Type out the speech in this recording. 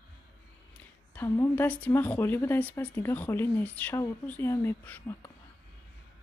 Тамом, дасти ман холӣ буда, пас дига холӣ нест. Шаву рӯз ия мепӯшмакма.